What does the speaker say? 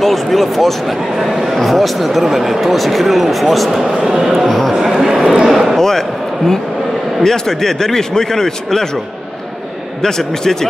Dole su bile fosne. Fosne drvene, to se krilo u fosne. Aha. Ovo je mjesto gdje je Derviš Mujkanović ležao 10 mjeseci.